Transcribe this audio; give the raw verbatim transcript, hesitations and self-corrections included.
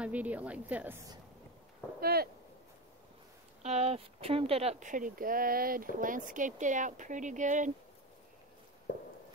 My video like this, but I've trimmed it up pretty good, landscaped it out pretty good.